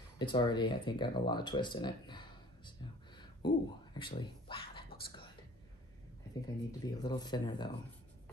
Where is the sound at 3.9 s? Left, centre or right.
Centre.